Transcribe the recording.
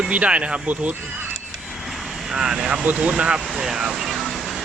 USB ได้นะครับบลูทูธ เนี่ยครับบลูทูธนะครับเนี่ยครับ